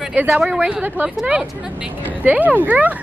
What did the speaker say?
Is that what you're wearing to the club tonight? I'll turn up naked. Damn, girl.